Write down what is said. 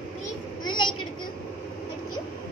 Please ഒന്ന് like എടുക്കൂ, അടിക്കൂ.